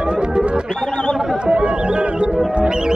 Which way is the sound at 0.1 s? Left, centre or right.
Centre.